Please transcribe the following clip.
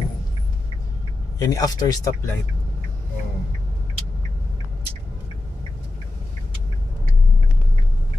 Yani after stoplight.